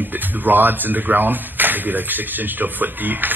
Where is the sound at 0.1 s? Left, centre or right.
Right.